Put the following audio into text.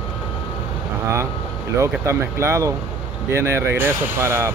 Ajá. Y luego que está mezclado, viene de regreso para